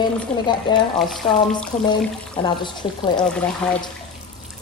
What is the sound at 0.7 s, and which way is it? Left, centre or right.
Speech, centre.